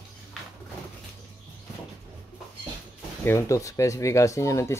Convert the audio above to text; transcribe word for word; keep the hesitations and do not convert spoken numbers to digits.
Oke, untuk spesifikasinya nanti.